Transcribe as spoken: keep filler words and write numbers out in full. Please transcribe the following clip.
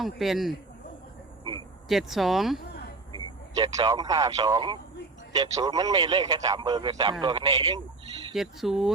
ต้องเป็น เจ็ดสอง เจ็ดสองห้าสองเจ็ดศูนย์มันมีเลขแค่สามเบอร์คือสามตัวแค่นี้เอง เจ็ดศูนย์.